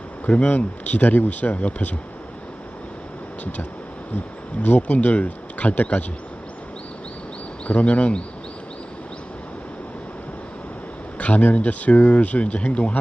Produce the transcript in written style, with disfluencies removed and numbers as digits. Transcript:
그러면 기다리고 있어요, 옆에서. 진짜 이 루어꾼들 갈 때까지. 그러면은 가면 이제 슬슬 이제 행동하는.